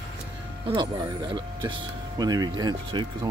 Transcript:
I'm not worried about it, just whenever he gets to, because I